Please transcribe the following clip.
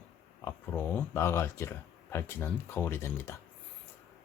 앞으로 나아갈 길을 밝히는 거울이 됩니다.